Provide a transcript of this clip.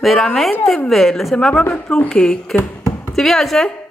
Veramente bello, sembra proprio il plum cake. Ti piace?